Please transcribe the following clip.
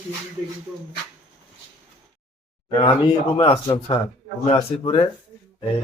আমি রুমে আসলাম স্যার, রুমে আসার পরে।